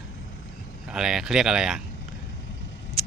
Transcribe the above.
อะไรเขาเรียกอะไรอ่ะ